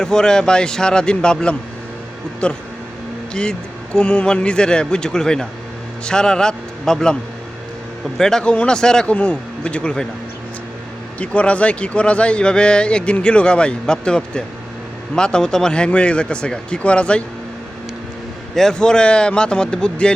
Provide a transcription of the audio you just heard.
এরপরে ভাই সারাদিন ভাবলাম উত্তর কি কমু, মানে নিজেরে বুঝে কুল পাই না। সারা রাত ভাবলাম বেডা কমু না সেরা কমু, বুঝে কুল পাই না। কি করা যায় কি করা যায়, এইভাবে একদিন গেল গা ভাই ভাবতে ভাবতে মাথা মতো আমার হ্যাং হয়ে যাইতেছে গা, কি করা যায়। এরপরে মাথা মধ্যে বুদ্ধি।